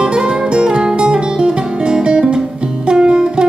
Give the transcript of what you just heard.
(no speech)